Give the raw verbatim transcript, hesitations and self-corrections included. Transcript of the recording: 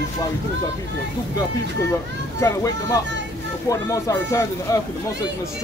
Why we talking to our people? Talking to our people because we're trying to wake them up before the Most High returns in the earth, and the Most High is going to.